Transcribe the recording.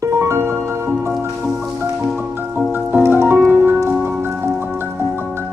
(no speech)